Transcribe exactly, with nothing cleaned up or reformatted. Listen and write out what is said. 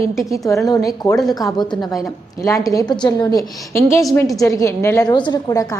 ఇంటికి త్వరలోనే కోడలు కాబోతున్న వైనం. ఇలాంటి నేపథ్యంలోనే ఎంగేజ్మెంట్ జరిగే నెల రోజులు కూడా.